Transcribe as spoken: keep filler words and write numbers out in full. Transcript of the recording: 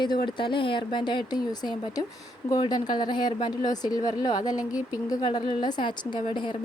ചെയ്ത് കൊടുത്താൽ hair ബാൻഡായിട്ടും use ചെയ്യാൻ പറ്റും. Golden colour hair ബാൻഡിലോ സിൽവറിലോ അതല്ലെങ്കിൽ പിങ്ക് കളറിലുള്ള satin covered hair.